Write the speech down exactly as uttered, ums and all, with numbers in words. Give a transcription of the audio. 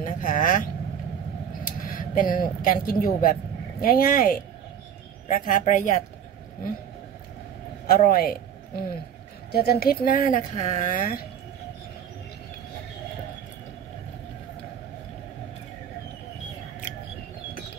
นะคะ เป็นการกินอยู่แบบง่ายๆ ราคาประหยัด อร่อย อืมเจอกันคลิปหน้านะคะ